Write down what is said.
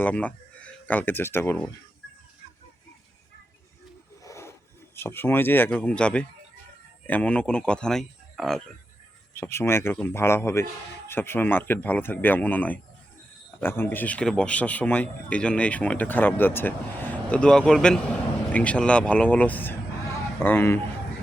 পারলাম না, কালকে চেষ্টা করব। সবসময় যে একরকম যাবে এমনও কোনো কথা নাই, আর সবসময় একরকম ভাড়া হবে, সবসময় মার্কেট ভালো থাকবে এমনও নয়। এখন বিশেষ করে বর্ষার সময়, এই জন্য এই সময়টা খারাপ যাচ্ছে। তো দোয়া করবেন ইনশাল্লাহ ভালো ভালো।